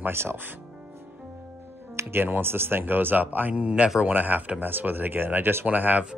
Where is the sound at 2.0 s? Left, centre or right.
Right.